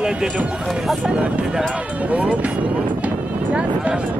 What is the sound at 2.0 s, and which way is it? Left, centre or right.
Speech, right.